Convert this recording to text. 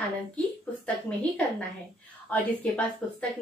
आनंद की पुस्तक में ही करना है। और जिसके पास पुस्तक